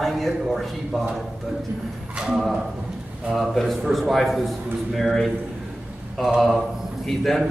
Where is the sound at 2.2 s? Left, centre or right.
Centre.